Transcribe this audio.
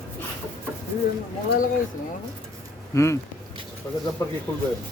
হুম। Socket jumper কি খুলবেন?